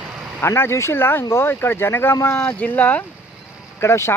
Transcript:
అన్న చూసిల్లా, ఇంగో ఇక్కడ జనగామ జిల్లా ఇక్కడ.